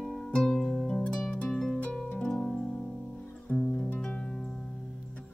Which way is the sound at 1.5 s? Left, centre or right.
Centre.